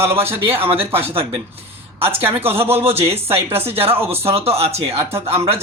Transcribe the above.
ভালোবাসা দিয়ে আমাদের পাশে থাকবেন। আজকে আমি কথা বলবো যে সাইপ্রাসে যারা অবস্থানরত আছে, অর্থাৎ আমরা।